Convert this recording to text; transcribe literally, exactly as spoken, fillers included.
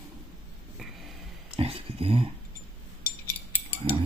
Est-ce que.